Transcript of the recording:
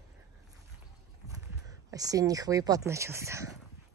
Осенний хвоепад начался.